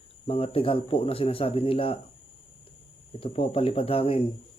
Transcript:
Mga tigalpo na sinasabi nila. Ito po, palipad hangin.